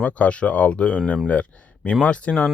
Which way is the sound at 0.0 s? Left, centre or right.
Left.